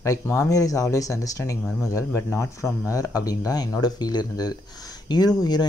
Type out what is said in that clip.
Like மாமியார் is always understanding மருமகள், but not from her அப்படின்னு தான் என்னோடய ஃபீல் இருந்தது. Hero heroine.